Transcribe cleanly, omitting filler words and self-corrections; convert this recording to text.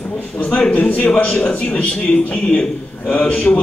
Ви знаєте, це ваші оціночні дії, що.